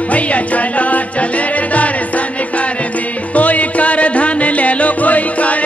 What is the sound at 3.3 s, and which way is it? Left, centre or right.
Music, left.